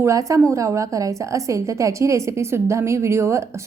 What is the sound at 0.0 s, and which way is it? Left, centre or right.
A woman's voice, right.